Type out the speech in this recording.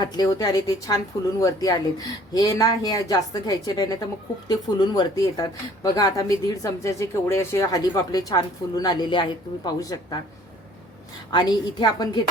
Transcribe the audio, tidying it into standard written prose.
घातले होते आणि ते छान फुलून वरती आलेत. हे ना हे जास्त घ्यायचे नाही, तर मग खूप ते फुलून वरती येतात. बघा, आता मी 1.5 चमच्याचे केवढे असे हलीम आपले छान फुलून आलेले आहेत, तुम्ही पाहू शकता. आणि इथे आपण घेतले.